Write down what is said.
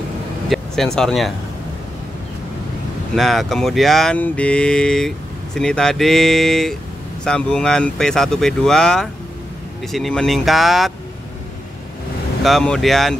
Sensornya. Nah, kemudian di sini tadi sambungan P1 P2 di sini meningkat. Kemudian.